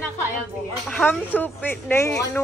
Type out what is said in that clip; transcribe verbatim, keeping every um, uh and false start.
हम सूप नहीं।